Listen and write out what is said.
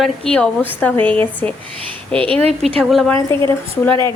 আর কি অবস্থা হয়ে গেছে। এই ওই পিঠাগুলো বানাতে গেলে চুলার।